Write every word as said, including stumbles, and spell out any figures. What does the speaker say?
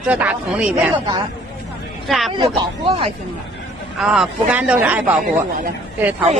这大桶里边，这不保护还行啊。啊，不干都是爱保护。这是桃。